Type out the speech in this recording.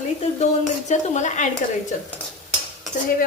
तर 2 मिरच्या तुम्हाला ॲड करायच्यात. तर हे.